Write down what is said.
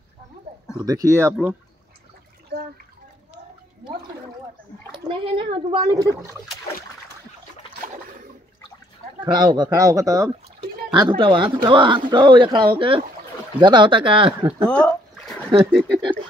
और देखिए आप लोग। नहीं, दुबाने के। खड़ा होगा, खड़ा होगा तब हाथ उठाओ, हाथ उठाओ, हाथ उठाओ, या खड़ा होके ज्यादा होता का?